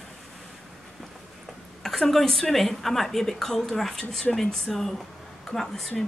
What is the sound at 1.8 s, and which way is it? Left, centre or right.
A woman's voice, centre.